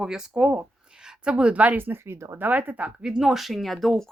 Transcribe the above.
Обов'язково. Це буде два різних відео. Давайте так. Відношення до